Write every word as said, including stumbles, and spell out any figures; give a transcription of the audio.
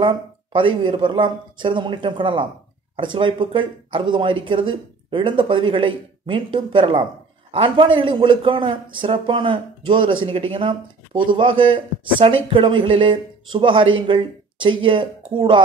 பதவி உயர்வு பெறலாம், சிறந்த முன்னேற்றம் காணலாம். அரசியல் வாய்ப்புகள் அற்புதமாக இருக்கிறது. இழந்த பதவிகளை மீண்டும் பெறலாம். அன்பானவர்களே, உங்களுக்கான சிறப்பான ஜோதிடரசின்னு கேட்டீங்கன்னா, பொதுவாக சனிக்கிழமைகளிலே சுபகாரியங்கள் செய்யக்கூடாது.